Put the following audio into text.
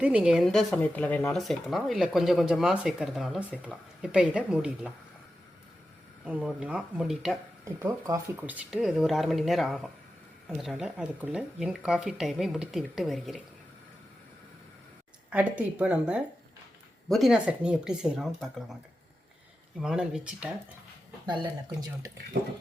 நீங்கள் எந்த சமயத்தில் வேணாலும் சேர்க்கலாம், இல்லை கொஞ்சம் கொஞ்சமாக சேர்க்கறதுனாலும் சேர்க்கலாம். இப்போ இதை மூடிடலாம். மூடிட்டா இப்போது காஃபி குடிச்சிட்டு அது ஒரு அரை மணி நேரம் ஆகும். அதனால் அதுக்குள்ளே என் காஃபி டைமை முடித்து விட்டு வருகிறேன். அடுத்து இப்போ நம்ம புதினா சட்னி எப்படி செய்கிறோம்னு பார்க்கலாம் வாங்க. வானல் வச்சுட்டேன். நல்லெண்ணெய் கொஞ்சோண்டு.